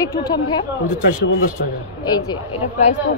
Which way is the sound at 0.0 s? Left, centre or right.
Centre.